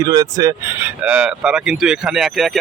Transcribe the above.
রয়েছে, তারা কিন্তু এখানে একে একে।